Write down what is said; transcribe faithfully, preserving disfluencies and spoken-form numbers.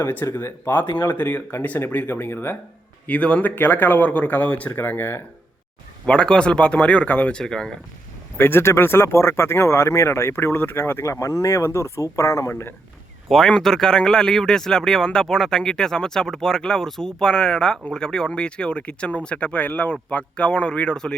வச்சிருக்குது. பார்த்தீங்கனாலே தெரியும் கண்டிஷன் எப்படி இருக்குது அப்படிங்கிறத. இது வந்து கிழக்கால ஒரு கதவு வச்சிருக்கிறாங்க. வடக்கு வாசல் பார்த்த மாதிரி ஒரு கதவு வச்சிருக்காங்க. வெஜிடபிள்ஸ் எல்லாம் போடுறதுக்கு பார்த்தீங்கன்னா ஒரு அருமையான இடம். எப்படி உழுதுட்டு இருக்காங்க பார்த்தீங்களா? மண்ணே வந்து ஒரு சூப்பரான மண். கோயம்புத்தூர்காரங்களாம் லீவ் டேஸில் அப்படியே வந்தால் போனால் தங்கிட்டு சமைச்சு சாப்பிட்டு போகிறதுக்குலாம் ஒரு சூப்பரான இடம். உங்களுக்கு அப்படியே ஒன் பிஹெச்கே ஒரு kitchen room setup எல்லாம் ஒரு பக்காவான ஒரு வீடோட சொல்லி.